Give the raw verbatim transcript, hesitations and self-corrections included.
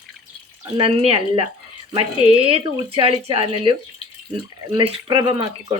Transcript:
നന്ദിയല്ല. മറ്റേത് ഊച്ചാളി ചാനലും നിഷ്പ്രഭമാക്കിക്കൊണ്ട്.